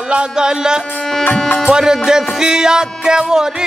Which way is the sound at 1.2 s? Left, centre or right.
Left.